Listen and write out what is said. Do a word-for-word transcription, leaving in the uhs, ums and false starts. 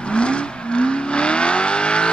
(no speech)